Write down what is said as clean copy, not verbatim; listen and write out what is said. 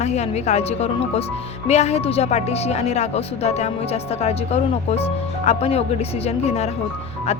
नाही अन्वी, काळजी करू नकोस, मी आहे तुझ्या पाठीशी आणि राघवसुद्धा, त्यामुळे जास्त काळजी करू नकोस, आपण योग्य डिसिजन घेणार आहोत. आता.